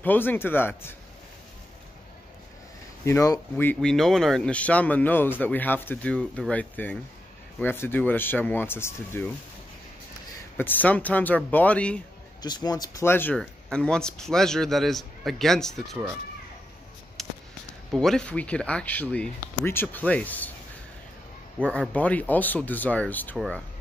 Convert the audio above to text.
Opposing to that, you know, we know in our Neshamah knows that we have to do the right thing. We have to do what Hashem wants us to do. But sometimes our body just wants pleasure, and wants pleasure that is against the Torah. But what if we could actually reach a place where our body also desires Torah?